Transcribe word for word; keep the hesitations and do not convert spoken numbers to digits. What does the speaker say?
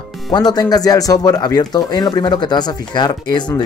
Cuando tengas ya el software abierto, en lo primero que te vas a fijar es donde